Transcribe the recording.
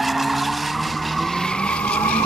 (no speech)